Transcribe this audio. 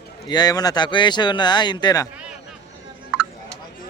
ఇక ఏమన్నా తక్కువ చేసేది ఉన్నదా? ఇంతేనా?